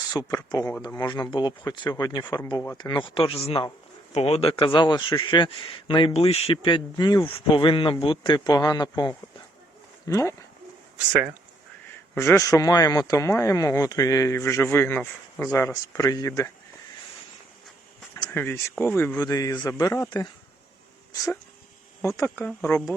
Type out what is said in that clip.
Супер погода, можна було б хоч сьогодні фарбувати. Ну хто ж знав? Погода казала, що ще найближчі 5 днів повинна бути погана погода. Ну, все. Вже що маємо, то маємо. От я її вже вигнав, зараз приїде військовий, буде її забирати. Все. Отака робота.